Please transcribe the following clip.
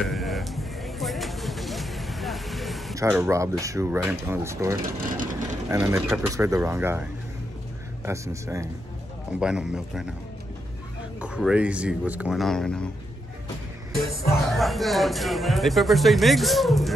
Yeah. Try to rob the shoe right in front of the store, and then they pepper sprayed the wrong guy. That's insane. I'm buying no milk right now. Crazy what's going on right now. They pepper sprayed Migs?